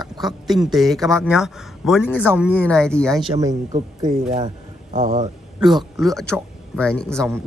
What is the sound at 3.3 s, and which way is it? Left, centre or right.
Speech, centre.